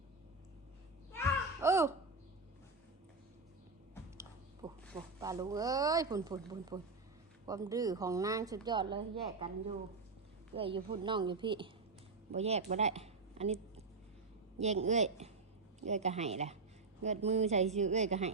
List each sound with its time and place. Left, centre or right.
1.6 s babbling: centre
4.6 s a sound: centre
5.2 s a woman's voice: centre